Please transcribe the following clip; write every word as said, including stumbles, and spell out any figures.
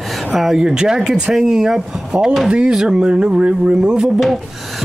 Uh, your jacket's hanging up. All of these are removable.